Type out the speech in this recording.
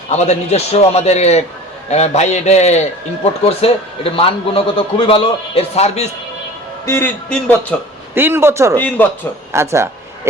আমাদের নিজস্ব আমাদের ভাই এটা ইম্পোর্ট করছে। এটা মান গুণগত খুবই ভালো। এর সার্ভিস 3 বছর। 3 বছর? 3 বছর। আচ্ছা।